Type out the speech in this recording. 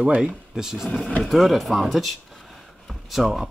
The way, this is the third advantage. So I